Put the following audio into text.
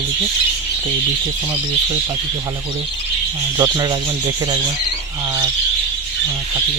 দিকে। তো এই বৃষ্টির সময় বিশেষ করে পাখিকে ভালো করে যত্নে রাখবেন, দেখে রাখবেন। আর পাখিকে।